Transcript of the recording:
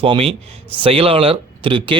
சுவாமி, செயலாளர் திரு கே.